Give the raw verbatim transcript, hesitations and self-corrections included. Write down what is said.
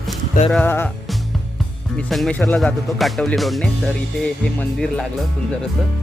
तर अ, मी संगमेश्वरला जात होतो काटवली रोडने, तर इथे हे मंदिर लागलं सुंदर असं.